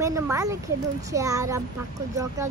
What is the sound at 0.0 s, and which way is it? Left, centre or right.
Speech, centre.